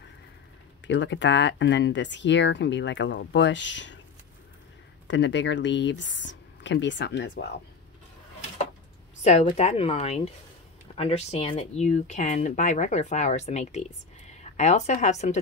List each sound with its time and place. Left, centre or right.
0.8 s speech: left
5.0 s speech: left
9.2 s a woman's voice: left